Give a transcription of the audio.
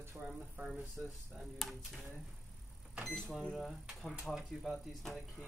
I'm the pharmacist on duty today. Just wanted to come talk to you about these medications.